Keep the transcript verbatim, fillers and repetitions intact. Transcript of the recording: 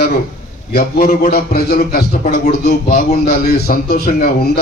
ఎవ్వరు కూడా ప్రజలు కష్టపడకూడదు, బాగుండాలి, సంతోషంగా ఉండాలి.